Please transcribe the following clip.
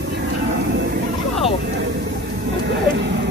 Wow. Okay.